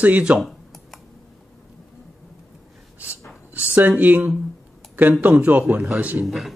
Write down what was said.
是一种声音跟动作混合型的。